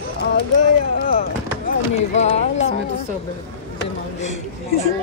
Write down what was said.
आ गया आने वाला। इसमें तो सब है।